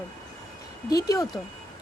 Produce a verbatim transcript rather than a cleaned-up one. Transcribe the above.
দ্বিতীয়ত।